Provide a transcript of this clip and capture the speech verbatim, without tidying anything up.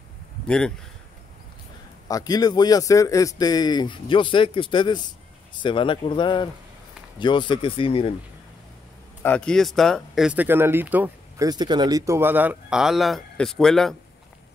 Miren, aquí les voy a hacer este, yo sé que ustedes se van a acordar, yo sé que sí, miren. Aquí está este canalito, este canalito va a dar a la escuela.